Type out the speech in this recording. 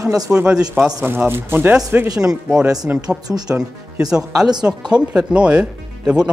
Das wohl, weil sie Spaß dran haben. Und der ist wirklich in einem, wow, der ist in einem Top-Zustand. Hier ist auch alles noch komplett neu. Der wurde noch